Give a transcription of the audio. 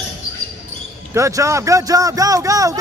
Good job, good job. Go, go, go.